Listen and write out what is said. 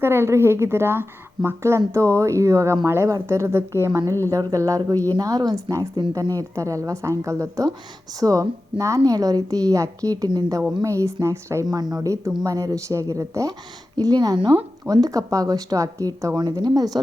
ನಮಸ್ಕಾರ ಎಲ್ಲರೂ ಹೇಗಿದ್ದೀರಾ? ಮಕ್ಕಳಂತೂ ಇವಾಗ ಮಳೆ ಬರ್ತಿರೋದಕ್ಕೆ ಮನೇಲಿರೋರ್ಗೆಲ್ಲರಿಗೂ ಏನಾದ್ರು ಒಂದು ಸ್ನ್ಯಾಕ್ಸ್ ತಿಂತಾನೆ ಇರ್ತಾರೆ ಅಲ್ವಾ ಸಾಯಂಕಾಲದೊತ್ತು. ಸೊ ನಾನು ಹೇಳೋ ರೀತಿ ಈ ಅಕ್ಕಿ ಹಿಟ್ಟಿನಿಂದ ಒಮ್ಮೆ ಈ ಸ್ನ್ಯಾಕ್ಸ್ ಟ್ರೈ ಮಾಡಿ ನೋಡಿ, ತುಂಬಾ ರುಚಿಯಾಗಿರುತ್ತೆ. ಇಲ್ಲಿ ನಾನು 1 ಕಪ್ ಆಗೋಷ್ಟು ಅಕ್ಕಿ ಹಿಟ್ಟು ತೊಗೊಂಡಿದ್ದೀನಿ ಮತ್ತು.